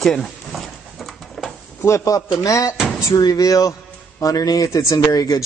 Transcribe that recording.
Can flip up the mat to reveal underneath it's in very good